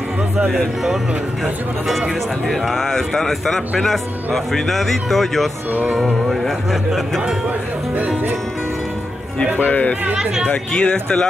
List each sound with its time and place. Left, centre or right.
1.4 s speech: centre
2.4 s speech: centre
5.7 s speech: right
6.2 s speech: centre
7.4 s speech: right
9.6 s speech: left
10.7 s speech: centre